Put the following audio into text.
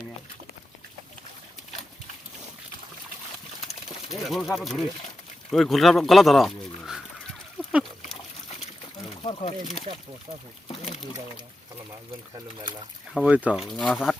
ওই ঘোল গলা ধরো। খাবোই তো। মাছ।